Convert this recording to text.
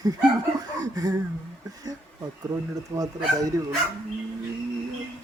പക്രുവിന്റെ അടുത്ത് മാത്രമേ ധൈര്യമുള്ളൂ.